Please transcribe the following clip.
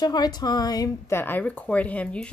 A hard time that I record him. Usually.